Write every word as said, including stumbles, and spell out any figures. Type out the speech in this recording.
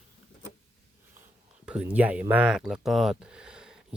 ผืนใหญ่มากแล้วก็